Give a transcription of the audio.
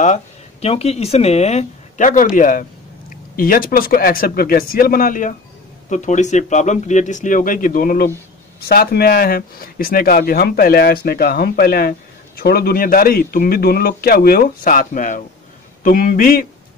क्योंकि इसने क्या कर दिया है, H plus को एक्सेप्ट करके HCl बना लिया। तो थोड़ी सी एक प्रॉब्लम क्रिएट इसलिए हो गई कि दोनों लोग साथ में आए हैं। इसने कहा कि हम पहले आए, इसने कहा हम पहले आए, छोड़ो दुनियादारी, तुम भी दोनों लोग क्या हुए हो, साथ में आए हो, तुम भी।